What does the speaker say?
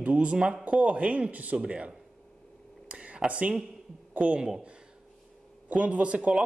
Induz uma corrente sobre ela. Assim como quando você coloca